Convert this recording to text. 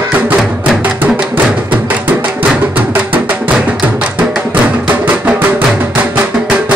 (no speech)